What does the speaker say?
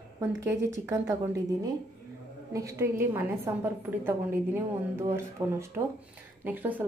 1 kg chicken ತೊಗೊಂಡಿದ್ದೀನಿ. Next ಇಲ್ಲಿ ಮನೆ ಸಾಂಬಾರು ಪುಡಿ ತೊಗೊಂಡಿದ್ದೀನಿ 1.5 ಸ್ಪೂನಷ್ಟು. ನೆಕ್ಸ್ಟು ಸ್ವಲ್ಪ.